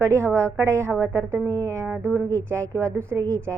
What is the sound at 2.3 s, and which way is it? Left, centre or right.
A woman's voice, right.